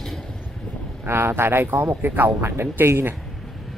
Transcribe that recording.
Tại đây có một cái cầu Mạc Đỉnh Chi nè.